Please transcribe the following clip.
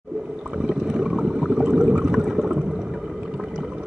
(no speech)